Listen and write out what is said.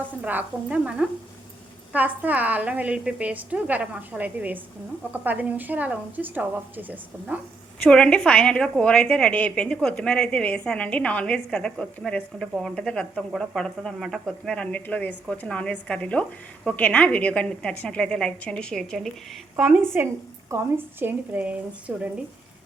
వాసన రాకుండా మనం కాస్త అల్లం వెల్లుల్లిపాయ పేస్ట్, గరం మసాలా అయితే వేసుకుందాం. ఒక 10 నిమిషాలు అలా ఉంచి స్టవ్ ఆఫ్ చేసేసుకుందాం. చూడండి, ఫైనల్గా కూర అయితే రెడీ అయిపోయింది. కొత్తిమీర అయితే వేసానండి. నాన్ వెజ్ కదా, కొత్తిమీర వేసుకుంటే బాగుంటుంది, రక్తం కూడా పడుతుంది అనమాట. కొత్తిమీర అన్నిట్లో వేసుకోవచ్చు నాన్ వెజ్ కర్రీలో. ఓకేనా? వీడియో కానీ మీకు నచ్చినట్లయితే లైక్ చేయండి, షేర్ చేయండి, కామెంట్స్ చేయండి ఫ్రెండ్స్. చూడండి.